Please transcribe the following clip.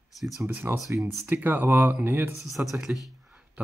Sieht so ein bisschen aus wie ein Sticker, aber nee, das ist tatsächlich